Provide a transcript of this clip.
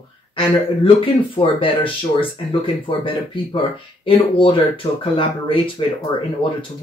And looking for better shores and looking for better people in order to collaborate with or in order to